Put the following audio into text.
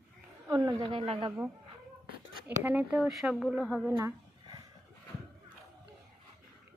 অন্য জায়গায় লাগাবো, এখানে তো সবগুলো হবে না।